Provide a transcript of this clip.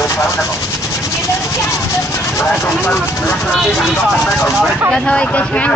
កថយគេឆ្ងាញ់។